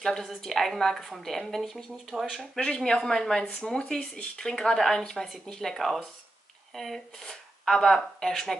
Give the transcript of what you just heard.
Ich glaube, das ist die Eigenmarke vom DM, wenn ich mich nicht täusche. Mische ich mir auch immer in meinen Smoothies. Ich trinke gerade einen, ich weiß, sieht nicht lecker aus. Aber er schmeckt.